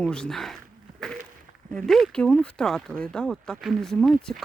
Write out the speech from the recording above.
Можна. Деякі вон втратили, да? От так вони займаються.